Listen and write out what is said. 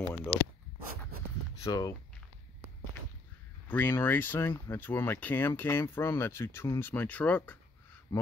Window. So, Green Racing, that's where my cam came from. That's who tunes my truck.